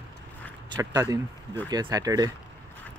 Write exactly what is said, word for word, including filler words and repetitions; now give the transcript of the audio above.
छठा दिन जो कि है सैटरडे।